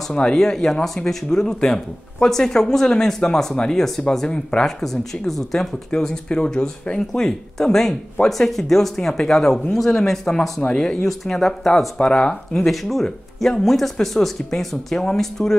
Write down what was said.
Maçonaria e a nossa investidura do templo. Pode ser que alguns elementos da maçonaria se baseiam em práticas antigas do templo que Deus inspirou Joseph a incluir. Também pode ser que Deus tenha pegado alguns elementos da maçonaria e os tenha adaptados para a investidura. E há muitas pessoas que pensam que é uma mistura.